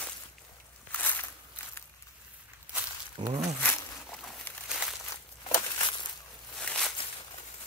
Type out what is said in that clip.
No.